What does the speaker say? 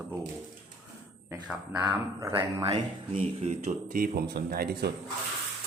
บู่ นะครับ น้ำแรงไหมนี่คือจุดที่ผมสนใจที่สุด